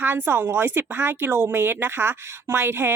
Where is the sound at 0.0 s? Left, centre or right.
Right.